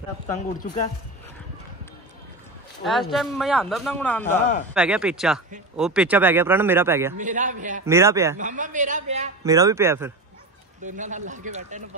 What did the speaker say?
पतंग उड़ चुका। इस टाइम मजा आंदा पतंग उड़ान दा। पै गया पेचा, वो पेचा पै गया प्रण, मेरा पै गया। मेरा पिया। मेरा पिया। मामा मेरा पिया। मेरा भी पिया। फिर दोनों नाल ला के बैठे।